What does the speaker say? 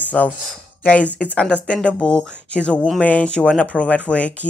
Guys, it's understandable. She's a woman. She wanna provide for her kids.